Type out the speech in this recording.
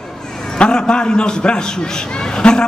Arreparin els braços.